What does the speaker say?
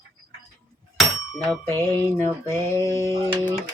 No pay, no pay.